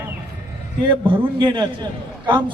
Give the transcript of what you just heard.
ते भरून घेण्याचं काम.